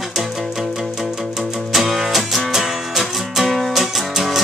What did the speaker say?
(no speech)